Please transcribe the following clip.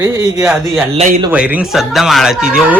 ಈಗ ಅದು ಎಲ್ಲ ಇಲ್ಲಿ ವೈರಿಂಗ್ ಸದ್ದ ಮಾಡತ್ತಿದೇವು.